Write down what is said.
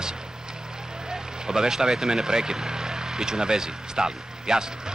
Obaveštavajte me neprekidno. Biću na vezi, stalno. Jasno.